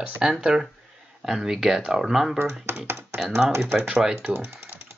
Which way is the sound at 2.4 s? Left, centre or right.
Right.